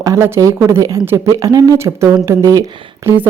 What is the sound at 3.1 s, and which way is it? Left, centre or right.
Speech, right.